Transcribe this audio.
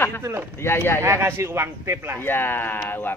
Itu loh. Iya. Saya kasih uang tip lah. Iya, uang.